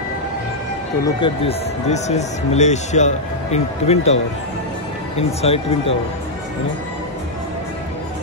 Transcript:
तो look at this, this is Malaysia in Twin Tower, inside Twin Tower, है ना।